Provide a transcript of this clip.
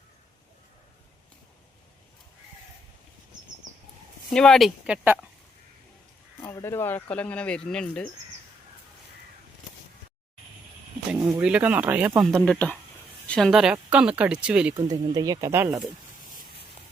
ഇനി വാടി കെട്ട. അവിടെ ഒരു വാഴക്കൊല ഇങ്ങനെ വരുന്നുണ്ട്. തെങ്ങും കുഴിയിലൊക്കെ നിറയെ പന്തുണ്ട് കേട്ടോ. പക്ഷെ എന്താ പറയുക, ഒക്കെ ഒന്ന് കടിച്ച് വലിക്കും തെങ്ങും തയ്യൊക്കെ. അതാ ഉള്ളത്.